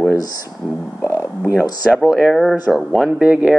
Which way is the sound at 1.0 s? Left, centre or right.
Left.